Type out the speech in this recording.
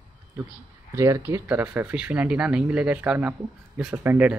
जो कि रेयर की तरफ है। Fish fin antenna नहीं मिलेगा इस कार में आपको, जो सस्पेंडेड है।